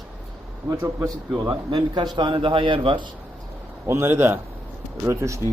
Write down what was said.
Ama çok basit bir olay. Ben birkaç tane daha yer var. Onları da rötuşlayacağım.